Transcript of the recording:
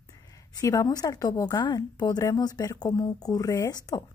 Si vamos al tobogán, podremos ver cómo ocurre esto.